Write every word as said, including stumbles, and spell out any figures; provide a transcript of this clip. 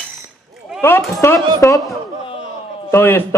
Stop, stop, stop! To jest to.